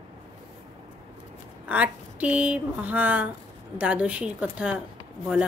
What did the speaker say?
আটটি মহা দ্বাদশীর কথা বলা।